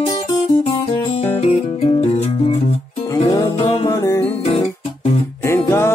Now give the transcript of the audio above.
Got no money, ain't got.